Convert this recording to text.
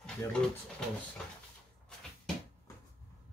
The roots also.